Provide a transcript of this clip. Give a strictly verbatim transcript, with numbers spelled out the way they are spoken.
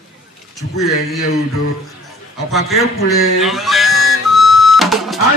Chukwu ya enye ya udo. Ọkwa ka ekwule.